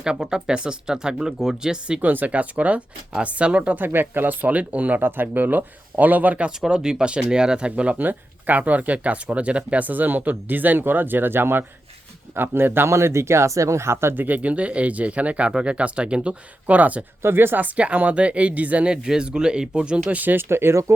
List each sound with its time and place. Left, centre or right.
0.0 s speech: centre
2.0 s speech: right
3.8 s speech: right
5.0 s speech: right
6.7 s speech: centre
7.9 s speech: right
12.9 s speech: right
14.2 s speech: right
17.2 s speech: right
17.6 s speech: right
18.9 s speech: centre
20.1 s speech: right